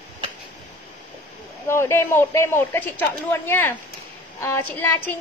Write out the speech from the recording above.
Rồi D1, D1 các chị chọn luôn nhá. Chị La Trinh.